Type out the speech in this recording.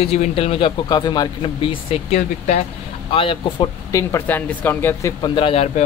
जी Intel में जो आपको काफ़ी मार्केट में 20 से 21 बिकता है, आज आपको 14% डिस्काउंट किया, सिर्फ 15,000 रुपये।